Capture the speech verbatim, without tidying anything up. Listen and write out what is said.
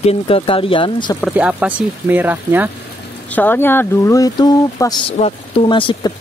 Ke kalian seperti apa sih merahnya. Soalnya dulu itu pas waktu masih kecil.